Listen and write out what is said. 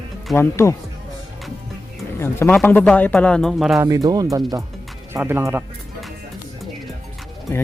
1-2. Ayan. Sa mga pangbabae pala, no, marami doon banda. Sa kabilang rack. Ayan.